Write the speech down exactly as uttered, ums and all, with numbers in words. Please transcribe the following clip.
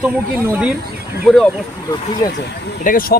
সপ্তমুখী নদীর উপরে অবস্থিত, ঠিক আছে। এটাকে সব।